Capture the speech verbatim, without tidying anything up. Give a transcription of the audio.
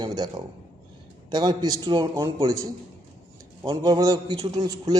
আমি দেখাবো। দেখো, আমি piece tool on করেছি। অন করার পরে দেখো কিছু টুলস খুলে।